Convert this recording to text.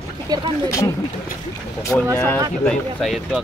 Pikirkan dulu. Pokoknya saya itu.